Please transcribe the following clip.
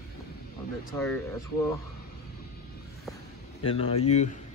On that tire as well. And you